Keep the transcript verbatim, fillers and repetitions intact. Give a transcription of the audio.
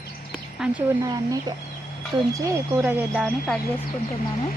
మంచిగా ఉన్నవన్నీ తుంచి కూర చేద్దామని కట్ చేసుకుంటున్నాను.